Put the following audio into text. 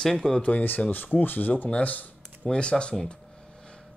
Sempre quando eu estou iniciando os cursos, eu começo com esse assunto.